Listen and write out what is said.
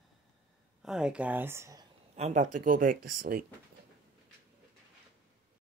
All right, guys. I'm about to go back to sleep.